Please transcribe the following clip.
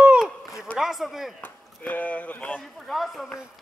You forgot something. Yeah, the ball. You forgot something.